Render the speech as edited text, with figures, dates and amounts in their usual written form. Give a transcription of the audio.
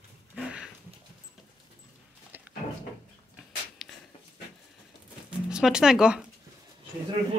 Smacznego.